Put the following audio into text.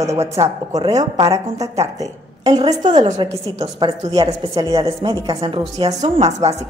De WhatsApp o correo para contactarte. El resto de los requisitos para estudiar especialidades médicas en Rusia son más básicos.